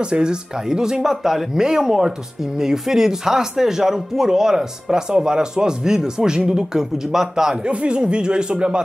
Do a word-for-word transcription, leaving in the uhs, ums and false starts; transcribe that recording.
Franceses, caídos em batalha, meio mortos e meio feridos, rastejaram por horas para salvar as suas vidas, fugindo do campo de batalha. Eu fiz um vídeo aí sobre a batalha